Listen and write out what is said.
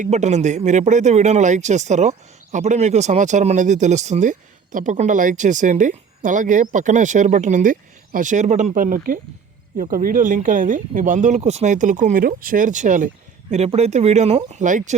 Button ఉంది. మీరు ఎప్పుడైతే వీడియోను లైక్ చేస్తారో అప్పుడే మీకు సమాచారం అనేది తెలుస్తుంది. తప్పకుండా లైక్ చేసేయండి. అలాగే పక్కనే షేర్ బటన్ ఉంది. ఆ షేర్ బటన్ పైన నొక్కి ఈ యొక్క వీడియో లింక్ అనేది మీ బంధువులకు, స్నేహితులకు మీరు షేర్ చేయాలి. మీరు ఎప్పుడైతే వీడియోను లైక్